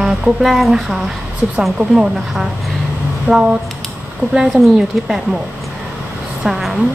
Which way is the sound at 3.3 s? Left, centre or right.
Right.